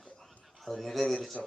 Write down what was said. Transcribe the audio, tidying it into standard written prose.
அது நிறைவேறிச்சு.